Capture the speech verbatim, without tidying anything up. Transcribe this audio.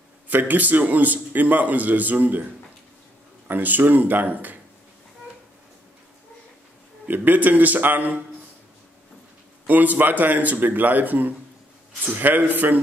Vergibst du uns immer unsere Sünde. Einen schönen Dank. Wir beten dich an, uns weiterhin zu begleiten, zu helfen.